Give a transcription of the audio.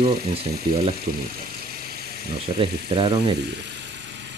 En sentido a Las Tunitas. No se registraron heridos.